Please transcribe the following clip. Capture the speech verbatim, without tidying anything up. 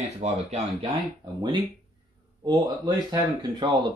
Of either going game and winning, or at least having control of the